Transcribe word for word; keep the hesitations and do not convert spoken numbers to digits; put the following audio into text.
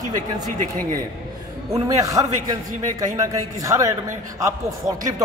की वैकेंसी देखेंगे, उनमें हर वैकेंसी में कहीं ना कहीं किस हर एड में आपको फोर्कलिफ्ट।